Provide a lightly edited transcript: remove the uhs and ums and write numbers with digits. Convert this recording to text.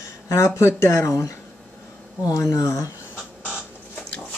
And I put that on.